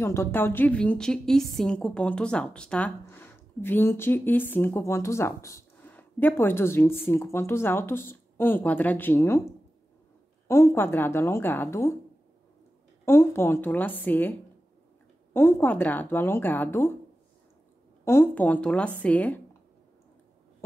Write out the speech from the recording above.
Um total de 25 pontos altos, tá? 25 pontos altos. Depois dos 25 pontos altos, um quadradinho, um quadrado alongado, um ponto lacê, um quadrado alongado, um ponto lacê,